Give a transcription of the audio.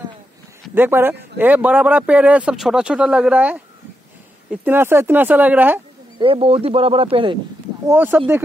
देख पा रहे हो ये बड़ा बड़ा पेड़ है, सब छोटा छोटा लग रहा है, इतना सा इतना सा लग रहा है। ये बहुत ही बड़ा बड़ा पेड़ है, वो सब देख।